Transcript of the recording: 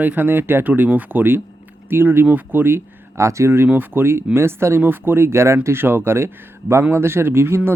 এখানে tattoo remove করি, তিল রিমুভ করি, আঁচিল রিমুভ করি, মেস্তা রিমুভ করি গ্যারান্টি সহকারে। বাংলাদেশের বিভিন্ন।